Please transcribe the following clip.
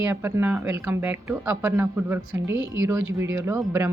Aparna, welcome back to Aparna food works అండి. ఈరోజు వీడియోలో.